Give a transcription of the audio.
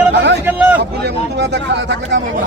সবগুলি থাকলে কাম হবে না।